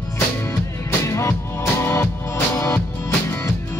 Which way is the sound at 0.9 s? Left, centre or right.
Left.